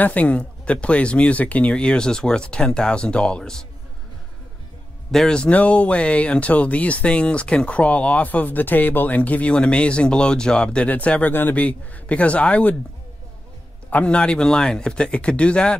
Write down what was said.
Nothing that plays music in your ears is worth $10,000. There is no way until these things can crawl off of the table and give you an amazing blowjob that it's ever going to be, because I'm not even lying. If it could do that,